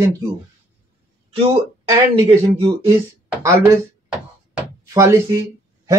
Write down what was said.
Q, Q and negation Q is always fallacy.